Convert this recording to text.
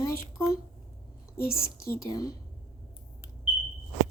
І скидуємо.